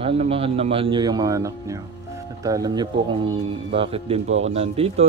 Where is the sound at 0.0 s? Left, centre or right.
Right.